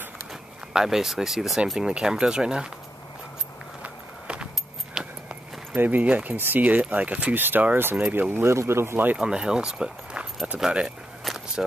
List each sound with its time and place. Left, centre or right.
0.3 s speech: centre
3.8 s walk: centre
5.0 s a sound: centre
5.8 s speech: right
7.4 s speech: right
8.5 s speech: right
9.2 s speech: centre
11.2 s a sound: centre